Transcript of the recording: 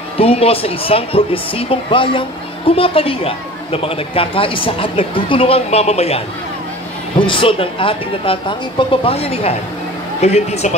Tungo sa isang progresibong bayang kumakalinga ng mga nagkakaisa at nagtutulungang mamamayan. Bunsod ng ating natatanging pagbabayanihan, gayon din sa